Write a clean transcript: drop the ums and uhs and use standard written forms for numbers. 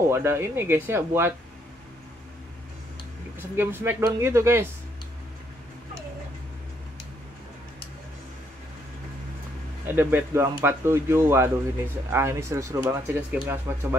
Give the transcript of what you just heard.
Oh, ada ini guys ya, buat game Smackdown gitu guys. Ada Bet 247. Waduh, ini seru-seru banget sih guys, gamenya harus coba.